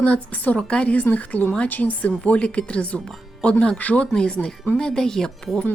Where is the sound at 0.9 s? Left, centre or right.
Left.